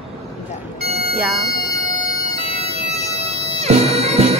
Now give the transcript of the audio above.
Yeah.